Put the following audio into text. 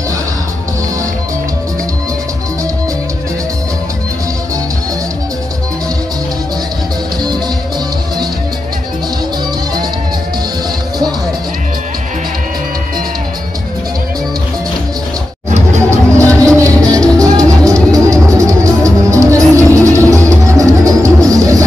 Five.